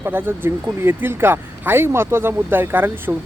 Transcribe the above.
पदाचं जिंकून येतील का, हाही महत्त्वाचा मुद्दा आहे. कारण शेवटी.